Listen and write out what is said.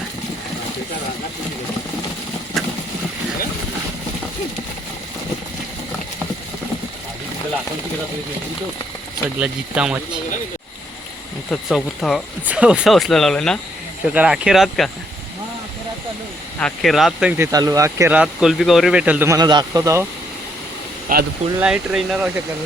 सगळा जिता मच्छी. आता चौथा चौथा उचला लावला ना शकर. अखेर रात का? अखेर रात ते चालू. अखेर रात कोलबी गौरी भेटेल तुम्हाला, दाखवत आहो. आज फुल नाईट राहणार आहो शकर.